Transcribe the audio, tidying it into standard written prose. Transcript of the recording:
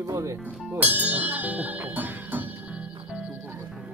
Bo be.